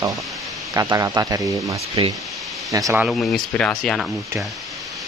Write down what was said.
Atau kata-kata dari Mas Bre yang selalu menginspirasi anak muda.